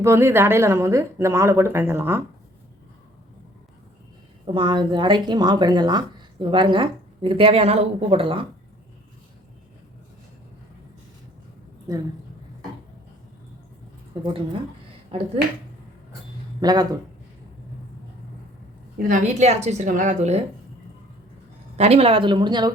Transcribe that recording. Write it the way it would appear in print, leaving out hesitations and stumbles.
இப்போ வந்து இந்த அடையில் நம்ம வந்து இந்த மாவில் போட்டு பிணைஞ்சிடலாம். இப்போ இந்த அடைக்கு மாவு பிணைஞ்சிடலாம். இப்போ பாருங்கள், இதுக்கு தேவையான அளவு உப்பு போட்டுடலாம். இது போட்டுருங்க. அடுத்து மிளகாத்தூள். இது நான் வீட்டிலே அரைச்சி வச்சுருக்கேன் மிளகாத்தூள். தனி மிளகாத்தூள் முடிஞ்ச அளவுக்கு.